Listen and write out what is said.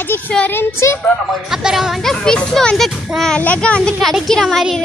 Magic show இருந்துச்சு. அப்புறம் வந்து ஃபிஷ் வந்து லெக்கை வந்து கடிக்கிற மாதிரி.